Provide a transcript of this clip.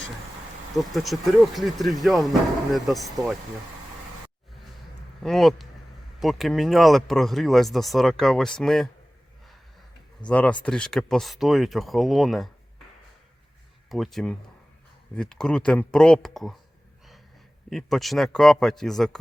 Тобто 4 літрів явно недостатньо. От, поки міняли, прогрілась до 48. Зараз трішки постоїть, охолоне. Потім відкрутимо пробку і почне капати і закрутимо.